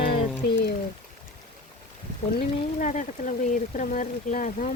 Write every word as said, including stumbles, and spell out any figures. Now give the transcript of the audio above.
தீ ஒன்றுமே இல்லாத இடத்துல அப்படி இருக்கிற மாதிரி இருக்குல்ல, அதான்.